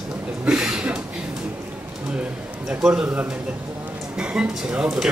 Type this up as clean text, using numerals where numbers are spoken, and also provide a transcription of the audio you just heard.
Es muy complicado. Muy bien, de acuerdo totalmente. Si no, pues.